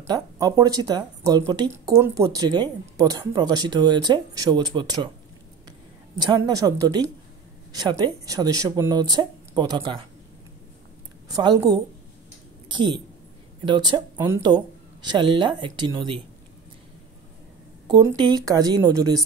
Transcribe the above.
অপরিচিতা গল্পটি কোন পত্রিকায় প্রথম প্রকাশিত হয়েছে? সবুজপত্র। ঝান্ডা শব্দটি সাথে সাদৃশ্যপূর্ণ হচ্ছে পতাকা। ফল্গু কি? এটা হচ্ছে অন্তঃশালীলা একটি নদী। কোনটি কাজী নজরুল